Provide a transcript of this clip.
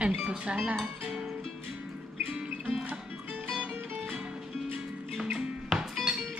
And for salad.